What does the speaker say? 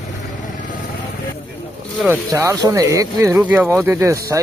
મિત્રો, 421 રૂપિયા ભાવ થયો છે.